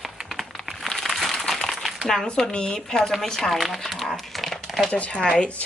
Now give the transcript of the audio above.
หนังส่วนนี้แพลจะไม่ใช้นะคะแพลจะใช้